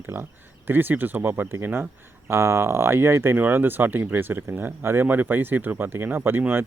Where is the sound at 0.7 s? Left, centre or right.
Right.